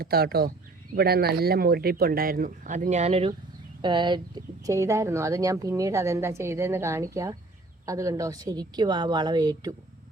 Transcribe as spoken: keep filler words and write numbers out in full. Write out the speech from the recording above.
കേട്ടോ, ഇവിടെ നല്ല മുരടിപ്പുണ്ടായിരുന്നു. അത് ഞാനൊരു ചെയ്തായിരുന്നു. അത് ഞാൻ പിന്നീട് അതെന്താ ചെയ്തതെന്ന് കാണിക്കാം. അത് കണ്ടോ, ശരിക്കും ആ വളമേറ്റു.